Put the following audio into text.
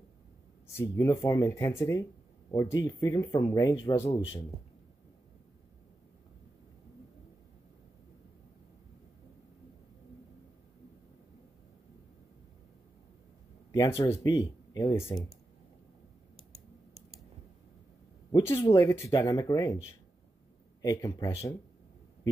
C. Uniform intensity, or D. Freedom from range resolution. The answer is B. Aliasing. Which is related to dynamic range? A. Compression,